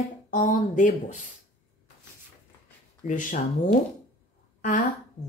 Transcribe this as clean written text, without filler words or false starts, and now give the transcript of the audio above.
En des bosses. Le chameau a.